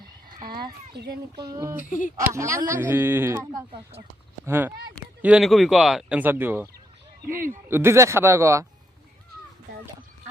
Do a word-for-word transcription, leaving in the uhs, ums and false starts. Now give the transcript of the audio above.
হ্যাঁ, কি জানি কমু। হ্যাঁ, কি জানি কবি, ক, অ্যান্সার দিব। দিজা খাতা ক।